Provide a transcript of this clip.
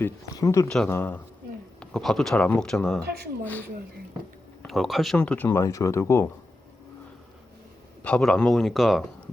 힘들잖아. 네. 밥도 잘 안 먹잖아. 칼슘 많이 줘야 돼요. 칼슘도 좀 많이 줘야 되고 밥을 안 먹으니까.